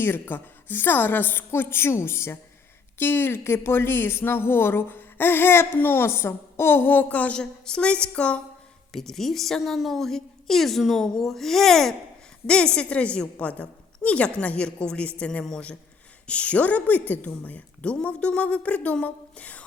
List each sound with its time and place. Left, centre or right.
0.0 s a woman's voice: left
8.9 s a woman's voice: centre